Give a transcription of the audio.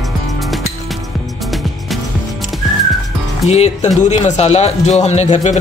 ये तंदूरी मसाला जो हमने घर पे।